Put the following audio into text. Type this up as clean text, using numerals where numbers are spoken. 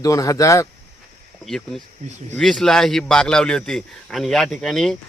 2019-20ला ही बाग लावली होती आणि या ठिकाणी.